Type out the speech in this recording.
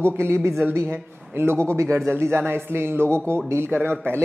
के लिए भी जल्दी है, इन लोगों को भी घर जल्दी जाना है, इसलिए इन लोगों को डील कर रहे हैं। और पहले।